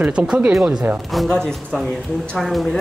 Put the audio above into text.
좀 크게 읽어주세요. 한 가지 속상인 홍차 향미는.